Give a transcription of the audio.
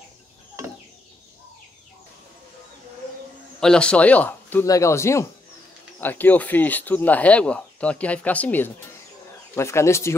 Olha só aí, ó, tudo legalzinho. Aqui eu fiz tudo na régua, então aqui vai ficar assim mesmo. Vai ficar nesse tijolo.